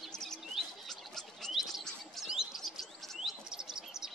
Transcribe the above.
(no speech)